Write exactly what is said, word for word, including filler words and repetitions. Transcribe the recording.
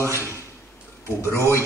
Που broj.